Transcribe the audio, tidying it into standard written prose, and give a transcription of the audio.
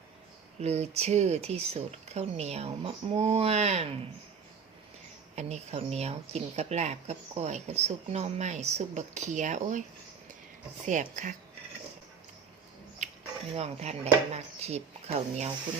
ลือชื่อที่สุดข้าวเหนียวมะม่วง อันนี้ข้าวเหนียวกินกับลาบกับก้อยกับซุปหน่อไม้ซุปบักเขียโอ้ย แซ่บคัก พี่น้องท่านใดมักคลิปข้าวเหนียวคุณ